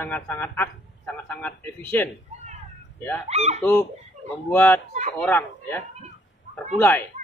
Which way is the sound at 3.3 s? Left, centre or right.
Right.